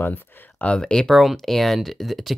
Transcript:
Month of April, and to